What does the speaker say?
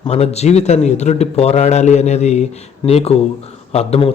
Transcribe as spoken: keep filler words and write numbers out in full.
మన జీవితాన్ని ఎదురొడ్డి పోరాడాలి అనేది నీకు అర్థమవుతుంది.